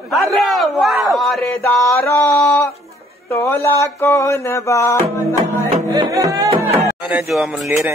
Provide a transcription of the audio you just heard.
अरे वाह रे दारा, तोला कौन बनाए? जो हम ले रहे हैं।